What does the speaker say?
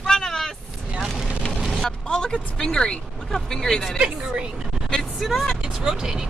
Front of us. Yeah. Oh, look, it's fingery. Look how fingery that is. Fingering. It's, see that? It's rotating.